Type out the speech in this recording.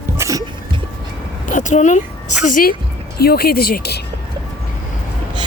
Patronum sizi yok edecek.